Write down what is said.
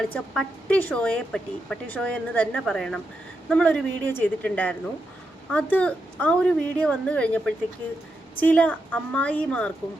പട്ടി ഷോയെ പറ്റി, പട്ടി ഷോ എന്ന് തന്നെ പറയണം, നമ്മളൊരു വീഡിയോ ചെയ്തിട്ടുണ്ടായിരുന്നു. അത് ആ ഒരു വീഡിയോ വന്നു കഴിഞ്ഞപ്പോഴത്തേക്ക് ചില അമ്മായിമാർക്കും